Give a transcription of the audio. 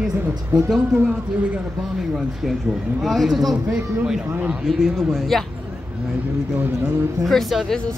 Isn't it? Well, don't go out there. We got a bombing run scheduled. It's all fake. We'll be fine. You'll be in the way. Yeah. All right, here we go with another attempt. Christo, this is.